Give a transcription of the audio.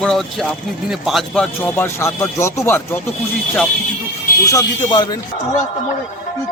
করা হচ্ছে। আপনি দিনে 5 বার, 6 বার, 7 বার, যতবার যত খুশি ইচ্ছা আপনি কিন্তু প্রসাদ দিতে পারবেন। চৌরাস্তা মোড়ে।